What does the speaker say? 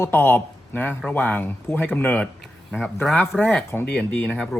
ตอบนะระหว่างผู้ให้กำเนิดนะครับ draft แรกของ D&D นะครับ